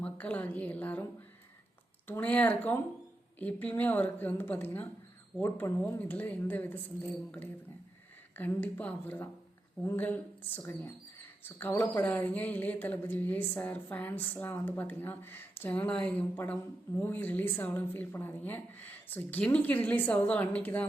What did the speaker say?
மக்களாகிய எல்லாரும் துணையாக இருக்கோம். எப்பயுமே அவருக்கு வந்து பார்த்திங்கன்னா ஓட் பண்ணுவோம். இதில் எந்த வித சந்தேகமும் கிடையாதுங்க. கண்டிப்பாக அவர் தான் உங்கள் சுகன்யா. ஸோ கவலைப்படாதீங்க. இளைய தளபதி விஜய் சார் ஃபேன்ஸ்லாம் வந்து பார்த்திங்கன்னா ஜனநாயகம் படம் மூவி ரிலீஸ் ஆகலன்னு ஃபீல் பண்ணாதீங்க. ஸோ என்றைக்கு ரிலீஸ் ஆகுதோ அன்றைக்கி தான்.